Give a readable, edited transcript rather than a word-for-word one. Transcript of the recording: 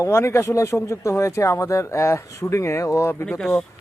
অনেক আসলে সংযুক্ত হয়েছে আমাদের শুটিংয়ে। ও বিগত